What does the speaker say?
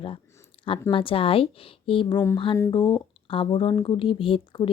আত্মা চায় এই ব্রহ্মাণ্ড আবরণগুলি ভেদ করে।